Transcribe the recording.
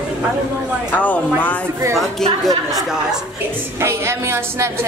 I don't know my. Oh my fucking goodness, guys. Hey, add me on Snapchat.